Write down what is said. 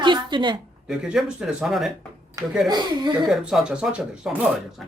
Üstüne. Dökeceğim üstüne, sana ne? Dökerim, dökerim, salça salçadır. Sonra ne olacak sanki?